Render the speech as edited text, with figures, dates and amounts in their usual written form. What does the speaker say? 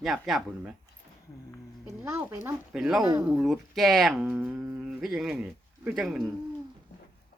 ยาบๆ พุ่นแหม เป็นเหล้าไปนำ เป็นเหล้าอุลุดแจ้ง คือจั่งนี้ คือจั่งมัน